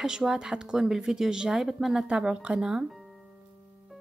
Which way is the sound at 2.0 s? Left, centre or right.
Right.